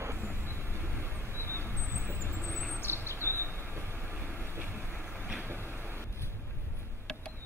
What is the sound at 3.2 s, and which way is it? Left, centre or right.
Train, left.